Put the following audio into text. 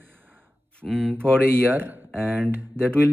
for a year, and that will